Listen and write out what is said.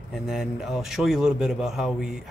And then I'll show you a little bit about how we